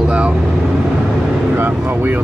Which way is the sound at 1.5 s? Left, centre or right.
Right.